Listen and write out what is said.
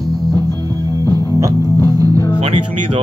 Funny to me though.